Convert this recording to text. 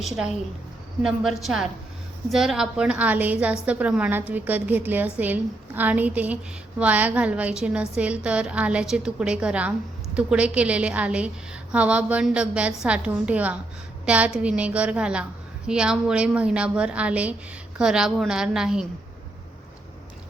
राहील. नंबर 4, जर आपण आले जास्त प्रमाणात विकत घेतले असेल आणि ते वाया घालवायचे नसेल तर आल्याचे तुकडे करा. तुकडे केलेले आले हवाबंद डब्यात साठवून ठेवा. त्यात व्हिनेगर घाला. यामुळे महिनाभर आले खराब होणार नाही.